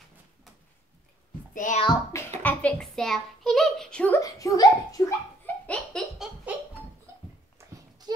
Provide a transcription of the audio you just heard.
Sale. Epic sale. Hey, Ned, sugar, sugar, sugar.